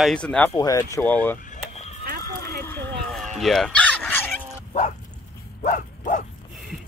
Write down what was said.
He's an applehead Chihuahua. Applehead Chihuahua. Yeah.